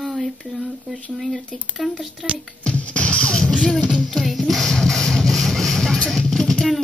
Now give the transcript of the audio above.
Novoj epizodu koju ćemo igrati Counter Strike. Uživajte u toj igri. Ja sad tu trenutno.